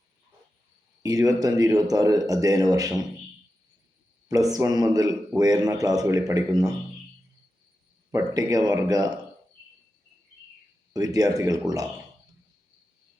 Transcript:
25-26 അധ്യയന വർഷം +1 മുതൽ ഉയർന്ന ക്ലാസ്സുകളിൽ പഠിക്കുന്ന പട്ടികവർഗ വിദ്യാർത്ഥികൾക്കുള്ള.